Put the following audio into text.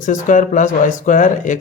X square plus Y square.